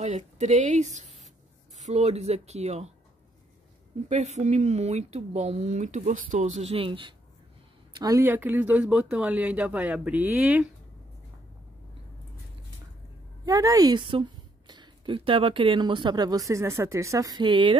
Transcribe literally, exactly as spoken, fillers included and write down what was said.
Olha, três flores aqui, ó. Um perfume muito bom, muito gostoso, gente. Ali, aqueles dois botões ali ainda vai abrir. E era isso que eu tava querendo mostrar pra vocês nessa terça-feira.